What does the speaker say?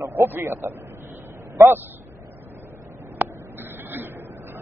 خفیۃ۔ بس۔